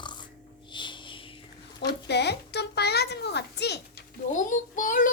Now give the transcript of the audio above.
어때? 좀 빨라진 것 같지? 너무 빨라.